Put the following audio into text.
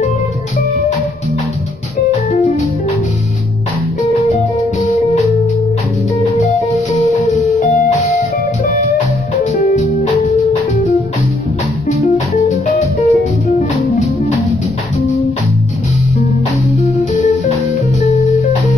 (no speech)